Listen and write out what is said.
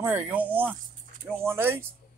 Come here, you want one? You want one of these?